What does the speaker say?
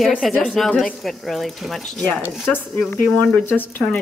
Here, because there's no liquid really too much. Yeah, just if you want to just turn it.